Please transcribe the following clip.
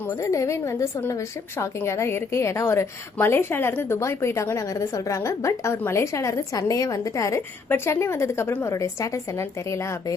போது நெவின் வந்து சொன்ன விஷயம் ஷாக்கிங்காக தான் இருக்கு. ஏன்னா ஒரு மலேசியால இருந்து துபாய் போயிட்டாங்கன்னு அங்க இருந்து சொல்றாங்க. பட் அவர் மலேசியால இருந்து சென்னையே வந்துட்டாரு. பட் சென்னை வந்ததுக்கு அப்புறம் அவருடைய ஸ்டேட்டஸ் என்னன்னு தெரியல அப்படின்னு.